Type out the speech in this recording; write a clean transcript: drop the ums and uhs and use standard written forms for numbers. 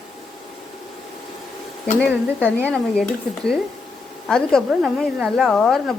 எண்ணெயிலேருந்து தனியாக நம்ம எடுத்துட்டு அதுக்கப்புறம் நம்ம இது நல்லா ஆறின.